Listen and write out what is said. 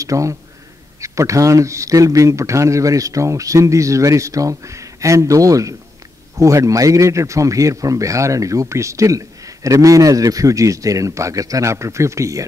Strong, Pathans still being Pathans is very strong, Sindhis is very strong, and those who had migrated from here, from Bihar and UP, still remain as refugees there in Pakistan after 50 years.